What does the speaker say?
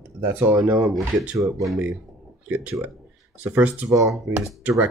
That's all I know, and we'll get to it when we get to it. So first of all, we use direct.